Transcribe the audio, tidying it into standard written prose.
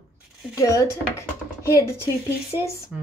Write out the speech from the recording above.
Good. Here are the two pieces.